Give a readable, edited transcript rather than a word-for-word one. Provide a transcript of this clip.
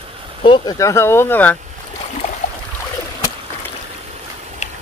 Thuốc cho nó uống các bạn.